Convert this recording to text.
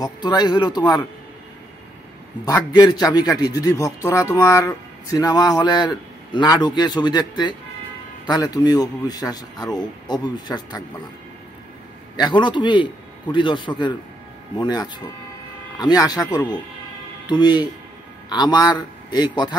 ভক্তরাই হলো তোমার ভাগ্যের চাবিকাঠি। যদি ভক্তরা তোমার সিনেমা হলে না ঢুকে ছবি দেখতে, তাহলে তুমি অপু বিশ্বাস আর অপু বিশ্বাস থাকবে না। এখনও তুমি কোটি দর্শকের মনে আছো। আমি আশা করব তুমি আমার এই কথা।